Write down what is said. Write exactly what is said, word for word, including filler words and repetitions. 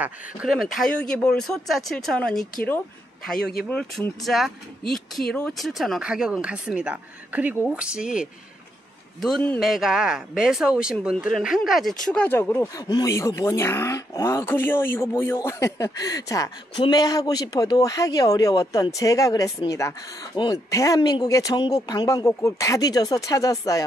그러면 다육이볼 소자 칠천 원 이 킬로그램, 다육이볼 중자 이 킬로그램 칠천 원, 가격은 같습니다. 그리고 혹시 눈매가 매서우신 분들은 한 가지 추가적으로, 어머 이거 뭐냐, 아 그래요, 이거 뭐요? 자, 구매하고 싶어도 하기 어려웠던 제가 그랬습니다. 어, 대한민국의 전국 방방곡곡 다 뒤져서 찾았어요.